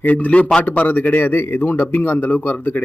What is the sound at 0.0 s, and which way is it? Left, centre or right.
A man's voice, left.